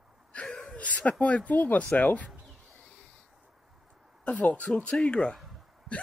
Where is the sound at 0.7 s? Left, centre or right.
Left.